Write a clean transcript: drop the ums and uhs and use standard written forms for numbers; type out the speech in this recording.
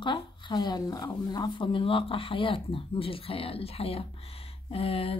خيالنا، أو من عفوا من واقع حياتنا، مش الخيال، الحياة.